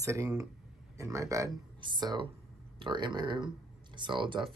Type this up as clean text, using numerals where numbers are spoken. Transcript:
Sitting in my bed, or in my room, so I'll definitely.